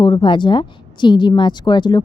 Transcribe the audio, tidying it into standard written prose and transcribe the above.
ভাজা, চিংড়ি মাছ করা ছিল।